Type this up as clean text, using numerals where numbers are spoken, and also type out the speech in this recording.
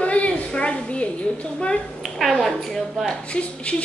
Really is trying to be a YouTuber. I want to, but she's.